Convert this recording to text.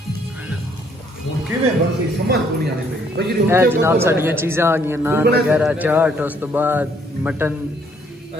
ہن کیویں بنسی، سمجھ کوئی نہیں آنی پئی۔ ایہہ جناب ساڈیاں چیزاں آ گئیاں، نان وغیرہ، چاٹ، اس توں بعد مٹن۔